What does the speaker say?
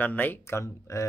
নাই, কারণ।